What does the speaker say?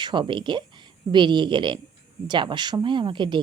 সবেগে বেরিয়ে গেলেন। যাবার সময় আমাকে।